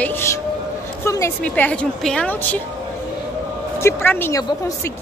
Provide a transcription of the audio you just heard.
Fluminense me perde um pênalti, que pra mim eu vou conseguir.